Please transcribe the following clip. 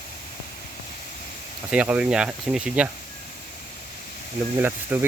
Kasi yung kawil niya, sinisid niya. Ilubog niya lahat sa tubig.